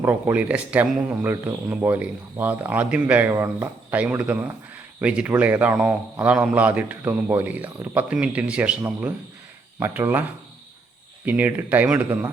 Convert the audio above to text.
ബ്രോക്കോളിയുടെ സ്റ്റെമ്മും നമ്മളിട്ട് ഒന്ന് ബോയിൽ ചെയ്യുന്നു. അപ്പോൾ അത് ആദ്യം വേവേണ്ട ടൈം എടുക്കുന്ന വെജിറ്റബിൾ ഏതാണോ അതാണ് നമ്മൾ ആദ്യം ഇട്ടിട്ടൊന്ന് ബോയിൽ ചെയ്യുക. ഒരു 10 മിനിറ്റിന് ശേഷം നമ്മൾ മറ്റുള്ള പിന്നീട് ടൈം എടുക്കുന്ന.